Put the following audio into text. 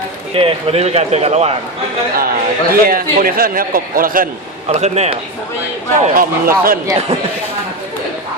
โอเค วันนี้เป็นการเจอกันระหว่าง เกียร์โคนิเคิลครับกับโอราเคิล เอาละขึ้นแน่เหรอใช่เหรอ คอมเลเคิล